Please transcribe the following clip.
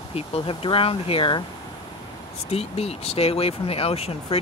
People have drowned here. Steep beach, stay away from the ocean.